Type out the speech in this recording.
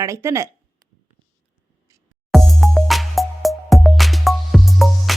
அடைத்தனர்.